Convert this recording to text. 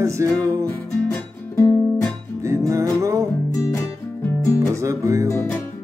Козел. Видно, оно позабыло.